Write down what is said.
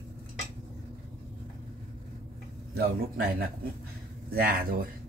Dầu lúc này là cũng già rồi.